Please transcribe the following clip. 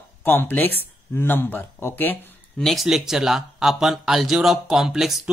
Complex number. Okay, next लेक्चरला आपण algebra of complex.